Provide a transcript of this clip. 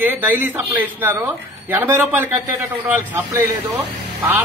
Daily supply ఇస్తున్నారు. 80 రూపాయలు కట్టేటటువంటి వాళ్ళకి సప్లై లేదు.